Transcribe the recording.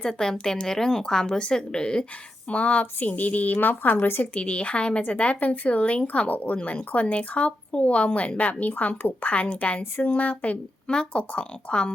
จะเติมเต็มในเรื่องของความรู้สึกหรือมอบสิ่งดีๆ มอบความรู้สึกดีๆ ให้มันจะได้เป็น feeling ความอบอุ่นเหมือนคนในครอบครัวเหมือนแบบมีความผูกพันกัน ซึ่งมากไปมากกว่าของความ